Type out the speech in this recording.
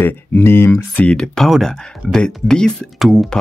The neem seed powder. These two